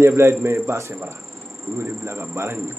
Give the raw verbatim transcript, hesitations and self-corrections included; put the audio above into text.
Ɲɛbila ye jumɛn ye? Ba Sɛnpara, u y'o de bila ka baara in.